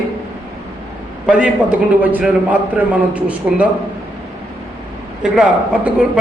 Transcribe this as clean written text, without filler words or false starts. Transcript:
10, 11 వచనాలు మాత్రమే మనం చూసుకుందాం. ఇక్కడ 11.